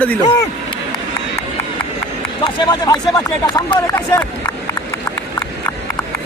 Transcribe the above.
দিল। সেভ আছে ভাই, সেভ আছে, এটা শঙ্কর, এটা সেভ।